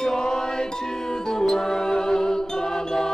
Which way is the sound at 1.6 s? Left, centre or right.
Centre.